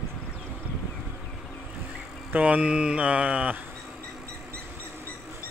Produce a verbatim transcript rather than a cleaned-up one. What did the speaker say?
Ton uh,